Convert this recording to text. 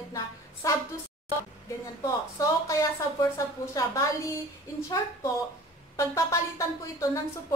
Na sub to sub, ganyan po. So, kaya sub for sub po siya. Bali, in short po, pagpapalitan po ito ng support.